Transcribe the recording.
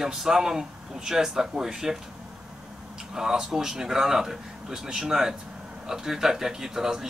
Тем самым получается такой эффект осколочной гранаты. То есть начинает отлетать какие-то различные